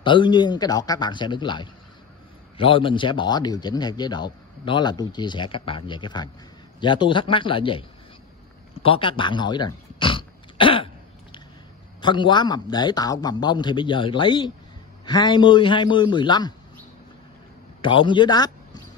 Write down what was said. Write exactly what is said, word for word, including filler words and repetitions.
Tự nhiên cái đọt các bạn sẽ đứng lại. Rồi mình sẽ bỏ điều chỉnh theo chế độ. Đó là tôi chia sẻ các bạn về cái phần. Và tôi thắc mắc là gì? Có các bạn hỏi rằng phân hóa mầm để tạo mầm bông thì bây giờ lấy hai mươi, hai mươi, mười lăm trộn với đáp.